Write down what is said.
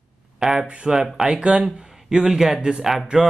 App swap icon, you will get this app drawer.